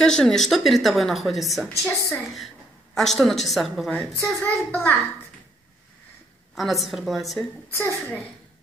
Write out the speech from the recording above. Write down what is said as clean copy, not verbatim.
Скажи мне, что перед тобой находится? Часы. А что на часах бывает? Циферблат. А на циферблате? Цифры.